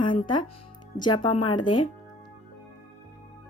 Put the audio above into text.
ಅಂತ ಜಪ ಮಾಡಿದೆ.